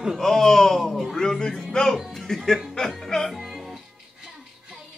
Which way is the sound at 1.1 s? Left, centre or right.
Centre.